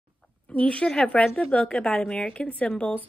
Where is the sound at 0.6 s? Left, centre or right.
Left.